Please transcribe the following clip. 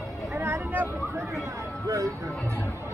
And I don't know if we could or not. Yeah, you can.